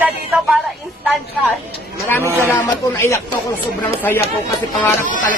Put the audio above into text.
Dito para instant cash. Maraming salamat po. Naiyak po ako. Sobrang saya po kasi pangarap ko talaga.